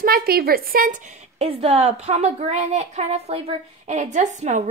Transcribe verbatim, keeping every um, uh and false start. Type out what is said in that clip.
My favorite scent is the pomegranate kind of flavor, and it does smell